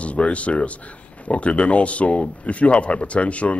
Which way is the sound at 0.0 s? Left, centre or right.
Left.